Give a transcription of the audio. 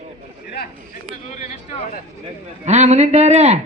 ಅಣ್ಣ, ಮುಂದಿನ ತಯಾರಿ.